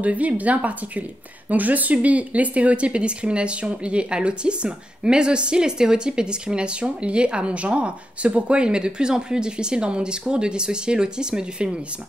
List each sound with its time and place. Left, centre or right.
0.0 s speech: right